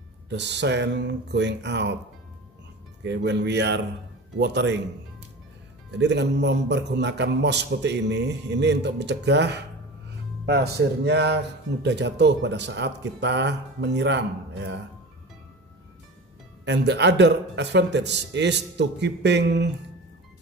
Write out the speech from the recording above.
The sand going out, okay, when we are watering. Jadi dengan mempergunakan moss seperti ini untuk mencegah pasirnya mudah jatuh pada saat kita menyiram ya. And the other advantage is to keeping